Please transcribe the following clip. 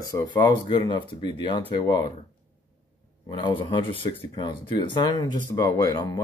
So if I was good enough to beat Deontay Wilder when I was 160 pounds, dude, it's not even just about weight. I'm